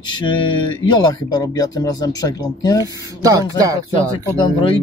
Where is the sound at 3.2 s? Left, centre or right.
Centre.